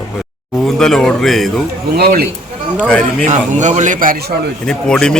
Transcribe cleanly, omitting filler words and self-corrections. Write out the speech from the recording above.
കൂന്തൽ ഓർഡർ ചെയ്തു. പുങ്കവള്ളി. കരിമീൻ വന്നു. പുങ്കവള്ളി പാരിഷ് ഹാൾ. ഇനി പൊടിമീൻ.